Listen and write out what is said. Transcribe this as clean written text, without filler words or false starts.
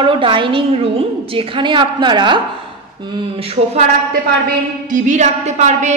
Dining room, যেখানে আপনারা sofa রাখতে পারবেন, টিভি রাখতে পারবেন।